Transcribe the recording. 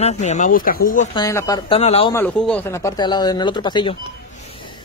Mi mamá busca jugos, están a la oma los jugos, en la parte de al lado, en el otro pasillo.